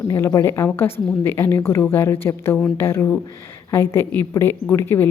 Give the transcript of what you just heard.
నిలబడే అవకాశం ఉంది అని గురువుగారు చెప్తూ ఉంటారు. అయితే ఇప్పుడే గుడికి వెళ్ళి.